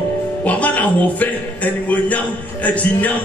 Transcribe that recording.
Wama no ahoɔfɛ, animuonyam, akyinyam.